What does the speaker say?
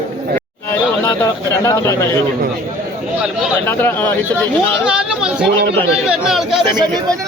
ഒന്നാമത്തെ, രണ്ടാമത്തെ ട്രാക്കിലേക്ക്, രണ്ടാമത്തെ ഹീറ്റിൽ ജയിക്കുന്ന ആള് മൂന്നാമത്തെ വരുന്ന ആൾക്കാർ സെമി ഫൈനൽ.